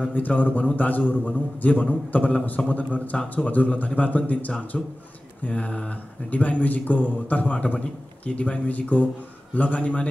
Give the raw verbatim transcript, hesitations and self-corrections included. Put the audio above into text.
मित्रहरू भनौँ, दाजुहरू भनौँ, जे भनौँ, तपाईँहरूलाई म सम्बोधन गर्न चाहन्छु। हजुरहरूलाई धन्यवाद पनि दिन चाहन्छु डिभाइन म्युजिकको तर्फबाट पनि, कि डिभाइन म्युजिकको लगानीमा नै।